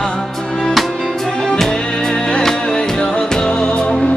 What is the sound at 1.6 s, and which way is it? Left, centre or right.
Music, centre.